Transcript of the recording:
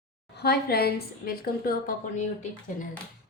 Hi friends, welcome to அப்பா பொண்ணு YouTube channel.